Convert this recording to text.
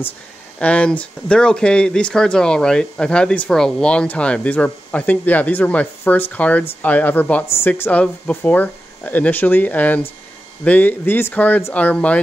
And they're okay. These cards are all right. I've had these for a long time. These were, I think, yeah, these were my first cards I ever bought 6 of before initially, and these cards are my